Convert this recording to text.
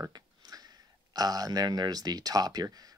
And then there's the top here.